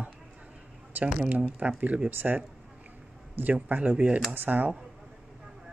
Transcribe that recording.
អញ្ចឹងខ្ញុំនឹងប្រាប់ពីរបៀប set។ យើងប៉ះលើវាឲ្យដោះសោ។